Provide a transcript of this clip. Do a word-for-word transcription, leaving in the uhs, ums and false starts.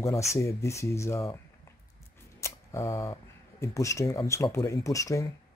Gonna say this is uh, uh, input string. I'm just gonna put an input string.